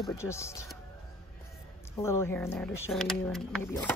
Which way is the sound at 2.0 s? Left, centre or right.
Centre.